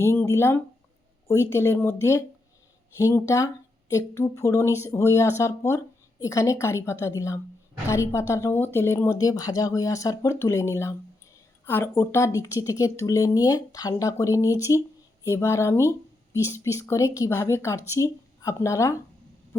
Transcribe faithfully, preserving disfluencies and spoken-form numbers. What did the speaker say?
হিং দিলাম। ওই তেলের মধ্যে হিংটা একটু ফোড়ন হয়ে আসার পর এখানে কারি পাতা দিলাম। কারি পাতাটাও তেলের মধ্যে ভাজা হয়ে আসার পর তুলে নিলাম। আর ওটা ডিকচি থেকে তুলে নিয়ে ঠান্ডা করে নিয়েছি। এবার আমি পিস পিস করে কিভাবে কাটছি আপনারা।